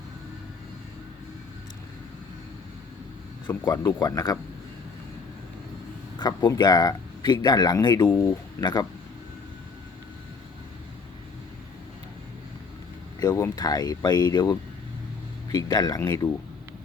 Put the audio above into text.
ชมก่อนดูก่อนนะครับ ครับผมจะพลิกด้านหลังให้ดูนะครับ เดี๋ยวผมถ่ายไปเดี๋ยวผม พลิกด้านหลังให้ดู